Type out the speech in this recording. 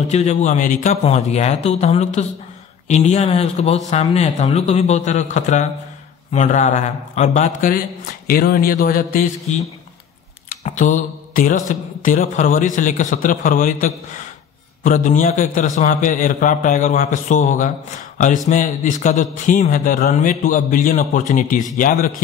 सोचिए जब वो अमेरिका पहुंच गया है तो हम लोग तो इंडिया में है, उसको बहुत सामने है, तो हम लोग को भी बहुत तरह खतरा मंडरा रहा है। और बात करें एरो इंडिया 2023 की, तो 13 फरवरी से लेकर 17 फरवरी तक पूरा दुनिया का एक तरह से वहाँ पे एयरक्राफ्ट आएगा और वहाँ पे शो होगा। और इसमें इसका जो थीम है the runway to a billion opportunities, याद रखिए।